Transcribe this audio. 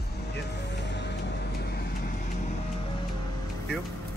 Yeah. You?